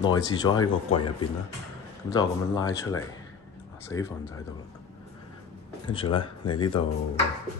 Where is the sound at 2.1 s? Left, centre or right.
Centre.